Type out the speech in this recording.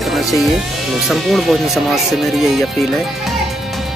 करना चाहिए। तो संपूर्ण बहुजन समाज से मेरी यही अपील है।